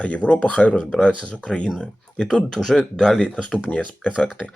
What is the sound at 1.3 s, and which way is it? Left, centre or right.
Speech, left.